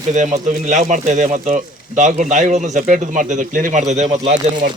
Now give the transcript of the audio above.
ಇದೆ ಮತ್ತು ಇನ್ನು ಲ್ಯಾಬ್ ಮಾಡ್ತಾ ಇದೆ ಮತ್ತು ಡಾಗ್ಗಳು, ನಾಯಿಗಳನ್ನು ಸೆಪರೇಟ್ ಮಾಡ್ತಾ ಇದೆ, ಕ್ಲಿನಿಕ್ ಮಾಡ್ತಾ ಇದೆ ಮತ್ತು ಲಾರ್ಜ್ ಮಾಡ್ತಾ.